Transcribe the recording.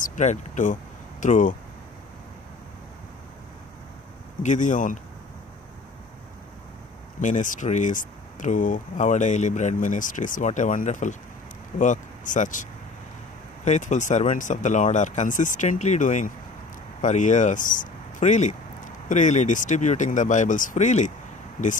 Spread through Gideon Ministries, through Our Daily Bread Ministries. What a wonderful work such faithful servants of the Lord are consistently doing for years, freely, freely distributing the Bibles, freely.